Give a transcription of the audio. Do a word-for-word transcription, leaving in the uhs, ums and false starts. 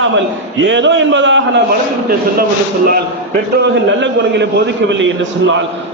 ஏதோ என்பதாக நாம் வளர்த்துவிட்டு செல்ல என்று சொன்னால், பெற்றோர்கள் நல்ல குணங்களை போதிக்கவில்லை என்று சொன்னால்.